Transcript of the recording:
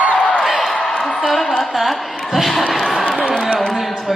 박수 허락 받았다. 자, 그러면 오늘 저희.